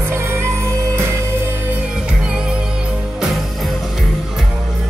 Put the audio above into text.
Take me.